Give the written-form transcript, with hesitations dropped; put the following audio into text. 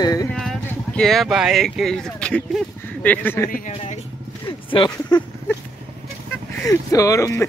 क्या बाइक है इसकी? शोरूम में।